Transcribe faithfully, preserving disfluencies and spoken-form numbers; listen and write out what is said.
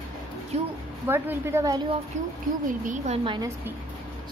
Q, what will be the value of Q? Q will be one minus P.